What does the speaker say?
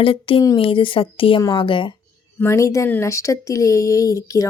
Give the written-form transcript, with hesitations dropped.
காலத்தின் மீது சத்தியமாக, மனிதன் நஷ்டத்திலேயே இருக்கிறான்.